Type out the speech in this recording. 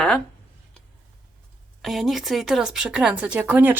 A ja nie chcę jej teraz przekręcać, ja koniecznie.